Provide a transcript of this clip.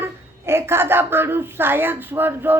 एखादा माणूस सायन्सवर जो